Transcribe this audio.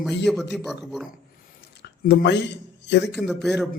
மையை பற்றி பார்க்க போகிறோம். இந்த மை எதுக்கு இந்த பேர்?